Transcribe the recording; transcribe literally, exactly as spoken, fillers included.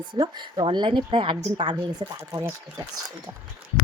তো অনলাইনে প্রায় আট দিন পার হয়ে গেছে, তারপরে এটা।